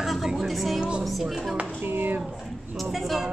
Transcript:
Nakakabuti sa'yo. Sige, gawin mo. Supportive. Sobra.